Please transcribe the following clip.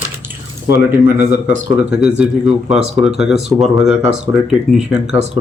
Quality manager কাজ করে থাকে, জিপিকিউ কাজ করে থাকে, সুপারভাইজার কাজ করে, টেকনিশিয়ান কাজ করে।